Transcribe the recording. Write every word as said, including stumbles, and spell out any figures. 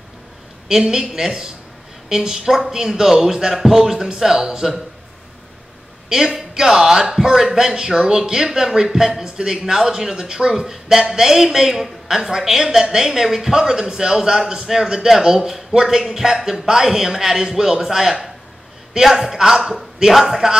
In meekness, instructing those that oppose themselves. If God, peradventure, will give them repentance to the acknowledging of the truth, that they may, I'm sorry, and that they may recover themselves out of the snare of the devil, who are taken captive by him at his will. Bisaya. Diha sa kaako, diha sa.